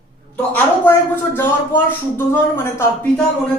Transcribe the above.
তো আরো কয়েক বছর যাওয়ার পর শুদ্ধোধন মানে তার পিতা মনে